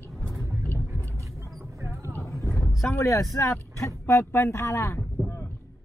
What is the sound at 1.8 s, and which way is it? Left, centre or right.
Clip-clop, right.